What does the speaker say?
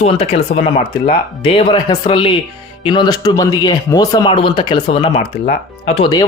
ಕೆಲಸವನ್ನ ಮಾಡ್ತಿಲ್ಲ, ದೇವರ ಹೆಸರಲ್ಲಿ ಇನ್ನೊಂದಷ್ಟು ಮಂದಿಗೆ ಮೋಸ ಮಾಡುವಂಥ ಕೆಲಸವನ್ನ ಮಾಡ್ತಿಲ್ಲ, ಅಥವಾ ದೇವರ.